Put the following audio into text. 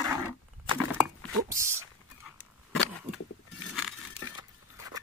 Oops.